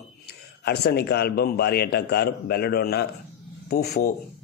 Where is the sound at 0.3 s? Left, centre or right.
Left.